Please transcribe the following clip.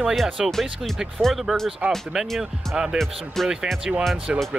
Anyway, yeah, so basically you pick 4 of the burgers off the menu. They have some really fancy ones. They look really